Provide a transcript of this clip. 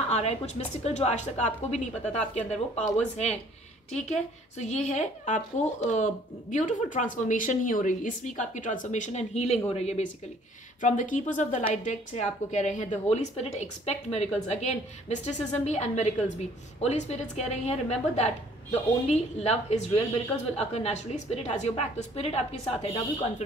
आ रहा है कुछ मिस्टिकल जो आज तक आपको भी नहीं पता था आपके अंदर वो पावर्स हैं, ठीक है। सो ये है आपको ब्यूटीफुल ट्रांसफॉर्मेशन ही हो रही है इस वीक, आपकी transformation and healing हो रही है basically. From the keepers of the light deck से आपको कह रहे हैं the Holy Spirit expect miracles, again mysticism भी एंड मिरेकल्स भी। होली स्पिरिट्स कह रही हैं remember that the only love is real, miracles will occur naturally, spirit has your back. तो स्पिरिट आपके साथ है, डबल।